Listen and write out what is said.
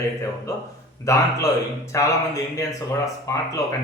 ఏదైతే ఉందో దాంట్లో చాలామంది ఇండియన్స్ కూడా స్పాట్లో.